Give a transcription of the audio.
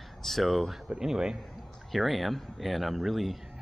So, but anyway, here I am, and I'm really